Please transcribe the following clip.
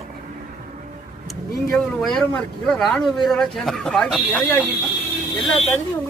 நீங்க இவ்வளவு உயரமா இருக்கீங்களா? ராணுவ வீரராக சேர்ந்துட்டு வாய்ப்பு நிறைய இருக்கு. எல்லா தகுதியும்.